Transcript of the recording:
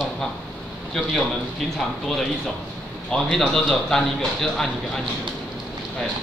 况，就比我们平常多了一种。我们平常都只有单一个，就是按一个按一个，哎。